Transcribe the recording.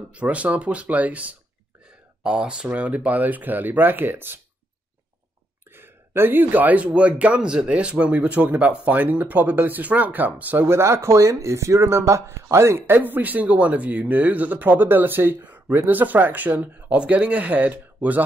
for a sample space are surrounded by those curly brackets. Now, you guys were guns at this when we were talking about finding the probabilities for outcomes. So with our coin, if you remember, I think every single one of you knew that the probability written as a fraction of getting a head was a